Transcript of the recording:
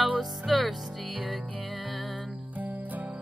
Was thirsty again.